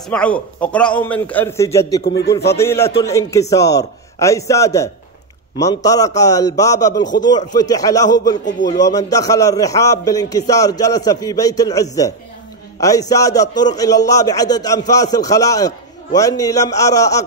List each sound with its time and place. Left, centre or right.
0.1 s a man's voice: centre
2.0 s a man's voice: left
2.5 s a man's voice: centre